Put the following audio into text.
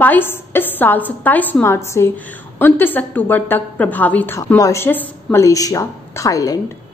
22 इस साल 27 मार्च से 29 अक्टूबर तक प्रभावी था। Mauritius, Malaysia, Thailand,